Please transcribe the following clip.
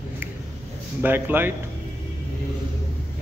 Backlight.